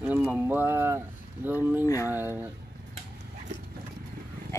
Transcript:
Mà mua rồi mới nhỏ.